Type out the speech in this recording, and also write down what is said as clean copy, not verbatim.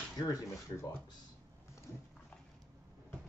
Jersey Mystery Box.